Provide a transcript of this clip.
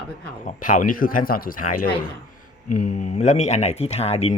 เอาไปเผา เผานี่คือขั้นตอนสุดท้ายเลย ใช่ค่ะ แล้วมีอันไหนที่ทาดิน